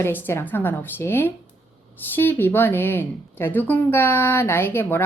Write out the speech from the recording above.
시제랑 상관없이. 12번은 자, 누군가 나에게 뭐라.